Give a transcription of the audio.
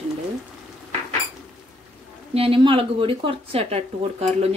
ഞാൻ മുളക് പൊടി കുറച്ചായിട്ട് ഇട്ട് കൊടുക്കാറുള്ളൂ.